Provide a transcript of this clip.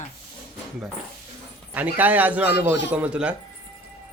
बर, आणि काय अजून अनुभव होते कोमल तुला?